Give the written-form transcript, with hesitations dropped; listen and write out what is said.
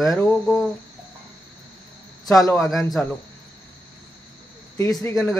होगो। चालो आगान चालो। तीसरी कन।